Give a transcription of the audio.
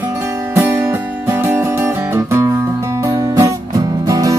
(no speech)